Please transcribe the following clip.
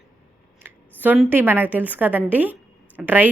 సొంటి మనకు తెలుసు కదండి, డ్రై.